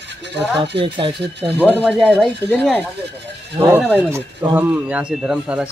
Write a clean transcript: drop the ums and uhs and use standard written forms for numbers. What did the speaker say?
और काफ़ी एक्साइटेड थे हम। बहुत मजे आए भाई, तुझे नहीं आए? तो ना भाई मजे। तो हम यहाँ से धर्मशाला।